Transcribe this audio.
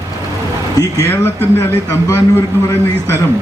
ഈ കേരളത്തിന്റെ അല്ലെങ്കിൽ തമ്പാനൂർ എന്ന് പറയുന്ന ഈ സ്ഥലം.